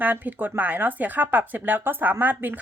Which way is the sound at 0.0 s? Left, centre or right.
Right.